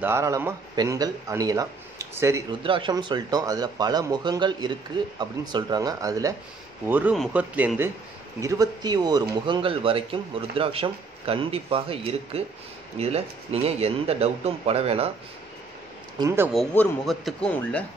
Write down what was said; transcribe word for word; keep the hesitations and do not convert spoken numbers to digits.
தாராளமாக பெண்கள் அணியலாம். சரி, ருத்ராட்சம்னு சொல்லிட்டோம், அதில் பல முகங்கள் இருக்குது அப்படின்னு சொல்கிறாங்க. அதில் ஒரு முகத்துலேருந்து இருபத்தி ஓரு முகங்கள் வரைக்கும் ருத்ராட்சம் கண்டிப்பாக இருக்குது. இதில் நீங்கள் எந்த டவுட்டும் பட வேணாம். இந்த ஒவ்வொரு முகத்துக்கும் உள்ள